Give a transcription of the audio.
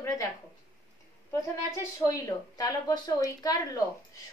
তোমরা দেখো, প্রথমে আছে শৈল, তালবস্য ঐকার ল।